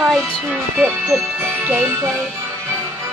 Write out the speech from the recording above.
Try to get good gameplay.